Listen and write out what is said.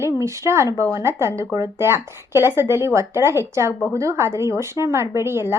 ಮಿಶ್ರ ಅನುಭವವನ್ನು ತಂದುಕೊಡುತ್ತೆ. ಕೆಲಸದಲ್ಲಿ ಒತ್ತಡ ಹೆಚ್ಚಾಗಬಹುದು, ಆದರೆ ಯೋಚನೆ ಮಾಡಬೇಡಿ, ಎಲ್ಲ.